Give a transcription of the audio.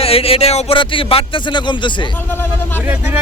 এটা অপরাধ কি বাড়তেছে না কমতেছে?